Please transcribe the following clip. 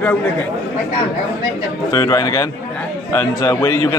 Round again. Third round again. And where are you going?